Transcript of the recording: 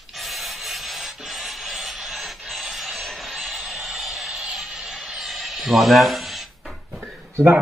Like that. So that